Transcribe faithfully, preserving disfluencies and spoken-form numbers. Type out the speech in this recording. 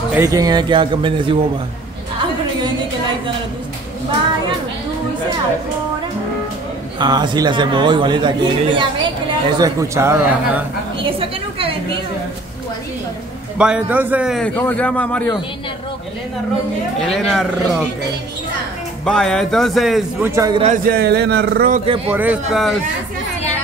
¿Ey, quién es el que va a bendecir vos, va? Ah, pero yo vendí que la no le gusta. Vaya, los dulces, ahora. Ah, sí, la hacemos igualita que ella. Eso he escuchado, ajá. Y eso que nunca he vendido. Igualito. Vaya, entonces, ¿cómo se llama, Mario? Elena Roque. Elena Roque. Vaya, entonces, muchas gracias, Elena Roque, por estas... Gracias.